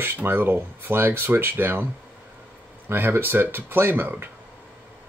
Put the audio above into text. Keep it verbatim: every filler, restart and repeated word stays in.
My little flag switch down, and I have it set to play mode.